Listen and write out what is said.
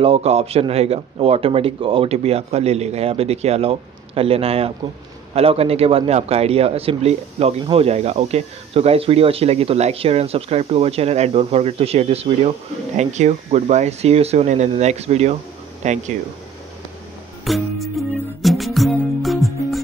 Allow का option रहेगा, वो ऑटोमेटिक OTP आपका ले लेगा। यहाँ पे देखिए अलाउ कर लेना है आपको। अलाउ करने के बाद में आपका ID simply login हो जाएगा। Okay so guys, video अच्छी लगी तो like, share and subscribe to our channel and don't forget to share this video. Thank you, good bye, see you soon in the next video. Thank you.